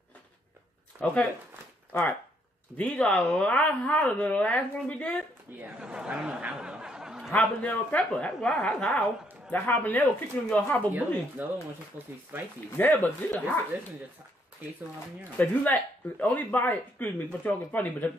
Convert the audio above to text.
Okay. All right. These are a lot hotter than the last one we did. Yeah. I don't know how though. Habanero pepper. That's why. That's how. The habanero kicking your habanero booty. The other one was just supposed to be spicy. Yeah, but this is hot. This one's just queso habanero. If you like, only buy it, excuse me for talking funny, but